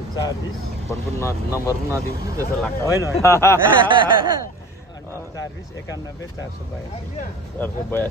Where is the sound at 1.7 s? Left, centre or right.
Centre.